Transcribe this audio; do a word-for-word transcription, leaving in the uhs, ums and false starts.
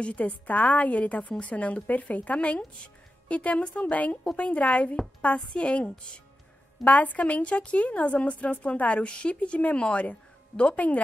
De testar e ele está funcionando perfeitamente. E temos também o pendrive paciente. Basicamente aqui nós vamos transplantar o chip de memória do pendrive.